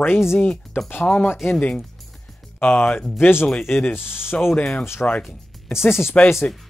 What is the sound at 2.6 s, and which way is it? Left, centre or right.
Speech, left.